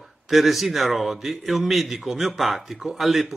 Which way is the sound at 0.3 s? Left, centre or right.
Centre.